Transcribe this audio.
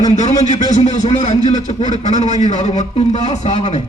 தர்மஞ்சி பேசும்போது சொன்னார், 5 லட்சம் கோடி கடன் வாங்கி, அது மட்டும்தான் சாதனை.